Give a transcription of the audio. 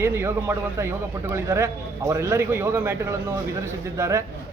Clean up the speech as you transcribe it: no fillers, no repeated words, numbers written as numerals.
ಏನು ಯೋಗ ಮಾಡುವಂಥ ಯೋಗ ಪಟುಗಳಿದ್ದಾರೆ, ಅವರೆಲ್ಲರಿಗೂ ಯೋಗ ಮ್ಯಾಟ್ಗಳನ್ನು ವಿತರಿಸುತ್ತಿದ್ದಾರೆ.